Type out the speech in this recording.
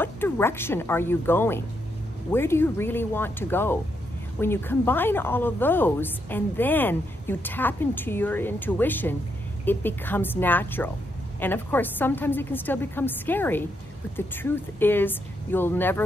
What direction are you going? Where do you really want to go? When you combine all of those and then you tap into your intuition, it becomes natural. And of course, sometimes it can still become scary, but the truth is you'll never